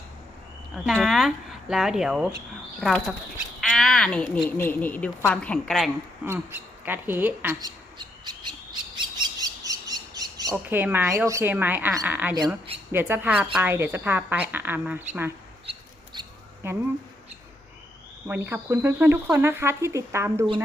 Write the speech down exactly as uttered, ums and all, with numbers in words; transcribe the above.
นะแล้วเดี๋ยวเราจะ อ่า นี่นี่นี่นี่ดูความแข็งแกร่ง อืมกะทิ อ่ะ โอเคไหมโอเคไหมอ่ะอ่ะอ่ะเดี๋ยว เดี๋ยวจะพาไป เดี๋ยวจะพาไป อ่ะอ่ะมา มา งั้น วันนี้ขอบคุณเพื่อนๆทุกคนนะคะ ที่ติดตามดูนะ